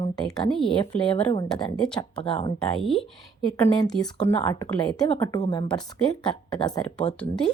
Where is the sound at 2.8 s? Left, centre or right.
Centre.